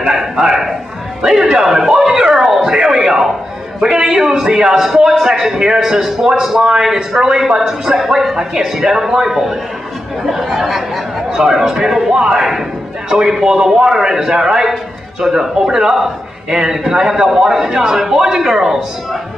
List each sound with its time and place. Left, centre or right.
0.1 s a man's voice: centre